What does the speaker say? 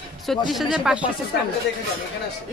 36,500 টাকা।